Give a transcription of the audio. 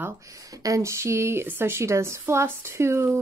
And she does Flosstube.